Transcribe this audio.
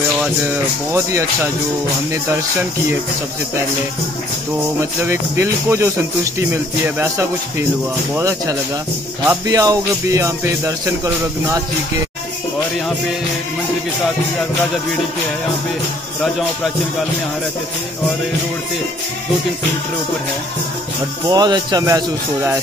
और बहुत ही अच्छा जो हमने दर्शन किए सबसे पहले, तो मतलब एक दिल को जो संतुष्टि मिलती है वैसा कुछ फील हुआ, बहुत अच्छा लगा। आप भी आओ कभी यहाँ पे दर्शन करो रघुनाथ जी के। और यहाँ पे मंदिर के साथ राजा बीड़ी के है, यहाँ पे राजाओं प्राचीन काल में यहाँ रहते थे और रोड से 200-300 मीटर ऊपर है। और बहुत अच्छा महसूस हो रहा है।